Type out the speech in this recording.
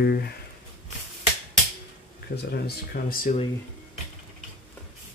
Because that is kind of silly.